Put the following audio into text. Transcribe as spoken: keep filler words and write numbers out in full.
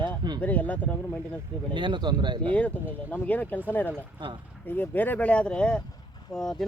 ಹ್ಮ್. ಬೇರೆ ಎಲ್ಲ ಥರ ಮೇಂಟೆನೆನ್ಸ್ ಫ್ರೀ ಬೆಳೆ. ಏನು ತೊಂದರೆ ಇಲ್ಲ. ಏನು ತೊಂದರೆ ಇಲ್ಲ, ನಮಗೇನು ಕೆಲಸನೇ ಇರಲ್ಲ. ಹಾ. ಈಗ ಬೇರೆ ಬೆಳೆ ಆದ್ರೆ ಆ, ದಿನ.